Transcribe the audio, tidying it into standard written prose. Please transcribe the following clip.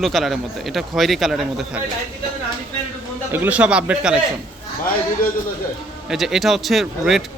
Blue কালারের মধ্যে, এটা খয়েরি কালারের মধ্যে থাকবে। এগুলো সব আপডেট কালেকশন। এই যে এটা হচ্ছে রেড।